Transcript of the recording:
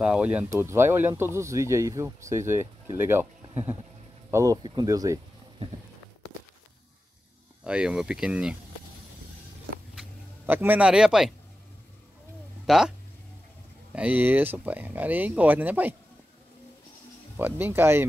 Tá olhando todos. Vai olhando todos os vídeos aí, viu? Pra vocês verem que legal. Falou, fica com Deus aí. Aí, o meu pequenininho. Tá comendo areia, pai? Tá? É isso, pai. A areia engorda, né, pai? Pode brincar aí.